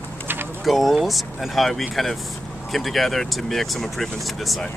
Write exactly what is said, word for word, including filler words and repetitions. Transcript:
Goals and how we kind of came together to make some improvements to this site.